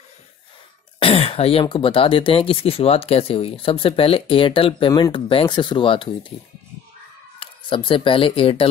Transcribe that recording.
आइए हमको बता देते हैं कि इसकी शुरुआत कैसे हुई। सबसे पहले Airtel payment bank से शुरुआत हुई थी। सबसे पहले एयरटेल।